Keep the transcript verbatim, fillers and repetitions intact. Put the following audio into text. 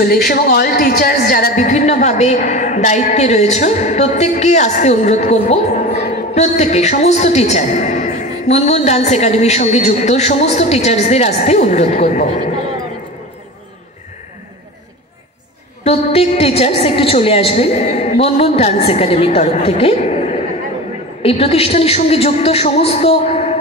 চলে এসো এবং অল টিচার্স যারা বিভিন্নভাবে দায়িত্বে রয়েছে প্রত্যেককেই আসতে অনুরোধ করব। প্রত্যেককে, সমস্ত টিচার, মুনমুন ডান্স একাডেমির সঙ্গে যুক্ত সমস্ত টিচার্সদের আসতে অনুরোধ করব। প্রত্যেক টিচার্স একটু চলে আসবেন মুনমুন ডান্স একাডেমির তরফ থেকে। এই প্রতিষ্ঠানের সঙ্গে যুক্ত সমস্ত।